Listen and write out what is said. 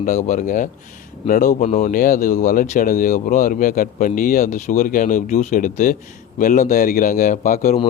பண்ணுறாங்க பாருங்கள். நடவு பண்ண உடனே அது வளர்ச்சி அடைஞ்சதுக்கப்புறம் அருமையாக கட் பண்ணி அந்த sugar can juice எடுத்து வெல்லம் தயாரிக்கிறாங்க. பார்க்கவே ரொம்ப.